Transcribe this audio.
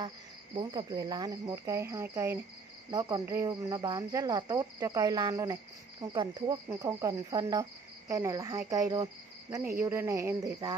4 cặp rưỡi lá này, một cây, hai cây này. Đó, còn rêu nó bám rất là tốt cho cây lan luôn này, không cần thuốc, không cần phân đâu. Cây này là hai cây luôn. Rất là yêu đôi này em để giá.